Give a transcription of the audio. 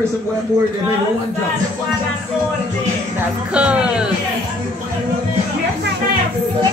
Somewhere more than maybe one drop. That's cool.